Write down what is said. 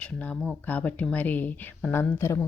ఉన్నాము. కాబట్టి మరి మనందరము.